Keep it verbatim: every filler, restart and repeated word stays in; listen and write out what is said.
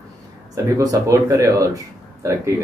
सभी को सपोर्ट करे और तरक्की करे।